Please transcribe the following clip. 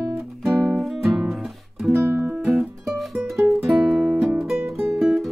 (no speech)